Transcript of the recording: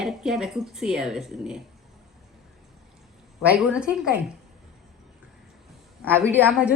ક્યારેક ક્યારેક ઉપસી આવે છે ને. વાગ્યું નથી ને કાંઈ? આ વિડીયો આમાં જો.